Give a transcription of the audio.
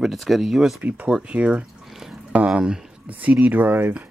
But it's got a USB port here, the CD drive.